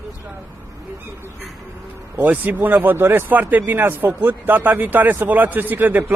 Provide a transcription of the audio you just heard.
O zi bună vă doresc, foarte bine ați făcut. Data viitoare să vă luați o sticlă de